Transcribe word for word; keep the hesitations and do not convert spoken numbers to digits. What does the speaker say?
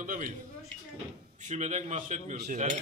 Mıyız? Pişirmeden bahsetmiyoruz. Şimdi.